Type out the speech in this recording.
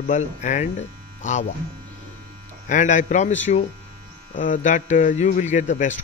And Aava. And I promise you that you will get the best.